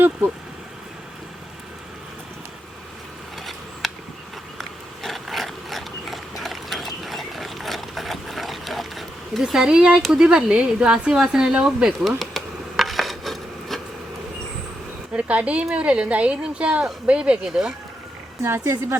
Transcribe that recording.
ಉಪ್ಪು. ಇದು ಸರಿಯಾಗಿ ಕುದಿ ಬರಲಿ, ಇದು ಹಸಿ ವಾಸನೆ ಎಲ್ಲ ಹೋಗಬೇಕು. ನೋಡಿ, ಕಡಿಮೆ ಉರಿಯಲ್ಲಿ ಒಂದು 5 ನಿಮಿಷ ಬೇಯಬೇಕಿದು. ಹಸಿ ಹಸಿ.